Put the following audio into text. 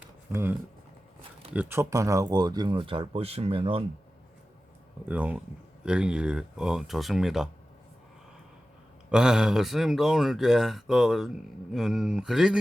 이 초판하고 이런 걸 잘 보시면은 이런 게 좋습니다. 아, 스님도 오늘 이제 그레이딩.